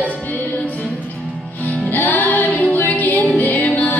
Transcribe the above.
Built it, and I've been working there my